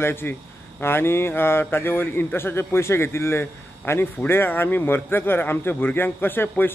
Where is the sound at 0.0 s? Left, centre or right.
Left.